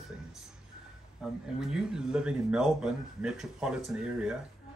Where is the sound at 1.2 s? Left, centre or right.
Centre.